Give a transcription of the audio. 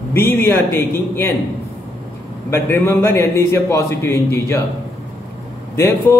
B we are taking n, but remember n is a positive integer. Therefore,